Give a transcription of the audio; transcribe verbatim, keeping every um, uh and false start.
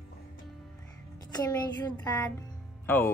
Que tinha me ajudado. Oh.